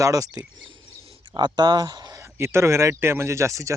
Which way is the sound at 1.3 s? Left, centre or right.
Right.